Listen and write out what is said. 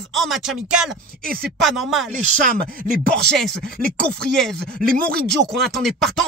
En match amical, et c'est pas normal. Les Cham, les Borges, les Caufriez, les Mouridio qu'on attendait partant.